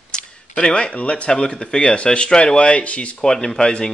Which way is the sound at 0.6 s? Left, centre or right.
Left.